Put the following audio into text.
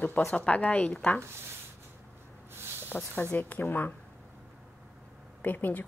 Eu posso apagar ele, tá? Posso fazer aqui uma perpendicular.